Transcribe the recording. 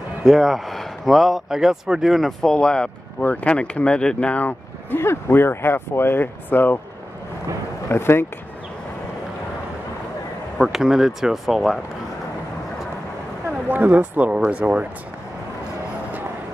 Yeah, well, I guess we're doing a full lap. We're kind of committed now. We are halfway, so I think we're committed to a full lap. Look at this little resort.